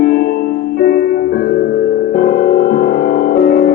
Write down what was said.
(no speech)